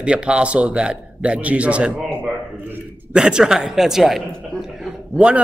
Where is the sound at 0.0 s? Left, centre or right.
Right.